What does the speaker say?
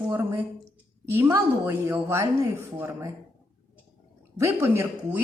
Форми і малої овальної форми. Ви поміркуєте.